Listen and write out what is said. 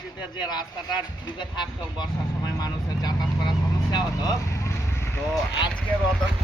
যে রাস্তাটা ডুবে থাকতো, বর্ষার সময় মানুষের যাতায়াত করার সমস্যা হতো। তো আজকে রতন।